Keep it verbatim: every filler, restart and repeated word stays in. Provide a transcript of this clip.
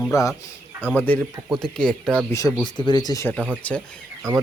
আমরা আমাদের পক্ষ থেকে একটা বিষয় বুঝতে পেরেছি, সেটা হচ্ছে আমাদের।